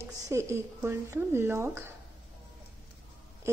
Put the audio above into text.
X equal to log.